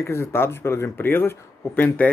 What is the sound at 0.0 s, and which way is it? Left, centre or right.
Speech, left.